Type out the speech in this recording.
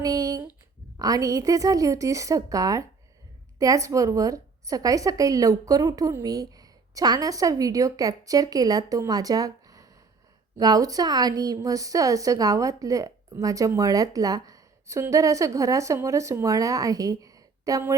Morning. आणि इथे झाली होती सकाळ. त्याचबरोबर सकाळी सकाळी लवकर उठून मी छान असा व्हिडिओ कॅप्चर केला तो माझ्या गावचा आणि मस्त असं गावातलं माझ्या मळ्यातला सुंदर असं घरासमोरच मळा आहे, त्यामुळे.